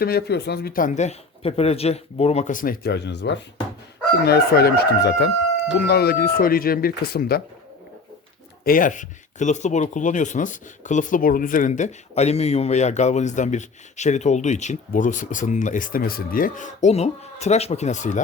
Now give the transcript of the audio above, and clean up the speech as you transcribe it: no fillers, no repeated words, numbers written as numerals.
Yapıyorsanız bir tane de PPRC boru makasına ihtiyacınız var. Bunları söylemiştim zaten. Bunlarla ilgili söyleyeceğim bir kısım da, eğer kılıflı boru kullanıyorsanız kılıflı borunun üzerinde alüminyum veya galvanizden bir şerit olduğu için boru ısınığında esnemesin diye onu tıraş makinesiyle.